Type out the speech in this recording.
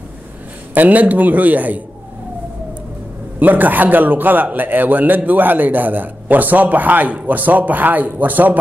Annadbu muxuu yahay? Marka xagga luqada la eego, nadbi waxaa la yidhaahdaa war soo baxaay, war soo baxaay, war soo.